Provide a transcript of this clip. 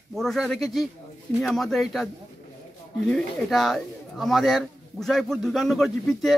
ভরসা রেখেছি, তিনি আমাদের এটা আমাদের গোসাইপুর দুর্গানগর জিপিতে।